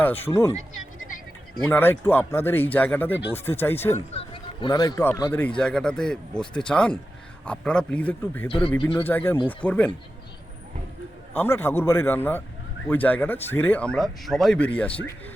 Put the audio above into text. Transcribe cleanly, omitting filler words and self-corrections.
শুনুন, ওনারা একটু আপনাদের এই জায়গাটাতে বসতে চাইছেন, ওনারা একটু আপনাদের এই জায়গাটাতে বসতে চান, আপনারা প্লিজ একটু ভেতরে বিভিন্ন জায়গায় মুভ করবেন। আমরা ঠাকুরবাড়ির রান্না ওই জায়গাটা ছেড়ে আমরা সবাই বেরিয়ে আসি।